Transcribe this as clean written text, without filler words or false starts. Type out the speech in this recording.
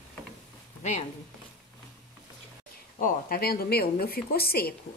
Tá vendo? Ó, tá vendo o meu? O meu ficou seco.